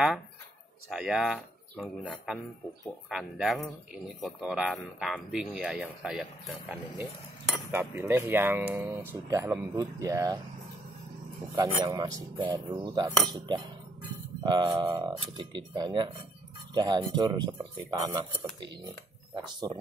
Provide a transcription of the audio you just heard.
Saya menggunakan pupuk kandang, ini kotoran kambing ya yang saya gunakan ini. Kita pilih yang sudah lembut ya, bukan yang masih baru tapi sudah sedikit banyak sudah hancur seperti tanah seperti ini. Teksturnya.